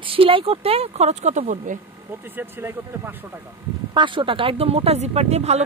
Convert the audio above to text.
সেলাই করতে খরচ কত পড়বে? প্রতি সেট সেলাই করতে 500 টাকা। 500 টাকা, একদম মোটা জিপার দিয়ে ভালো।